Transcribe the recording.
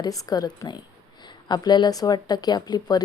करत नाही. आपल्याला असं वाटतं की आपली.